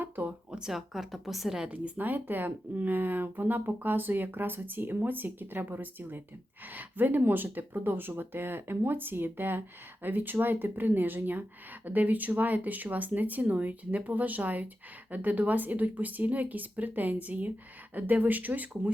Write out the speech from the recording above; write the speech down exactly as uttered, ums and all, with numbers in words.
Оця карта посередині, знаєте, м, е, вона показує якраз оці емоції, які треба розділити. Ви не можете продовжувати емоції, де відчуваєте приниження, де відчуваєте, що вас не цінують, не поважають, де до вас ідуть постійно якісь претензії, де ви щось комусь.